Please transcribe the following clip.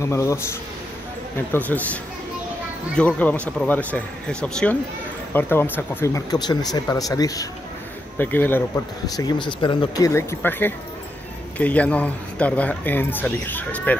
Número 2. Entonces, yo creo que vamos a probar esa opción. Ahorita vamos a confirmar qué opciones hay para salir de aquí del aeropuerto. Seguimos esperando aquí el equipaje, que ya no tarda en salir. Espero.